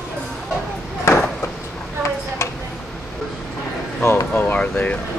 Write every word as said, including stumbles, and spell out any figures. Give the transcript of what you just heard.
How is everything? Oh, oh, are they?